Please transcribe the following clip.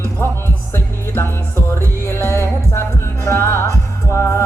ผ่องสีดังสุรีและจันทราวา